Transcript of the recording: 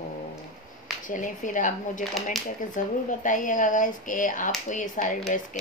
चलें फिर आप मुझे कमेंट करके ज़रूर बताइएगा गाइस कि आपको ये सारे ड्रेस।